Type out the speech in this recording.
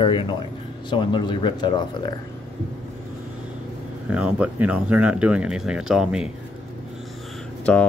Very annoying. Someone literally ripped that off of there. You know, but you know, they're not doing anything. It's all me. It's all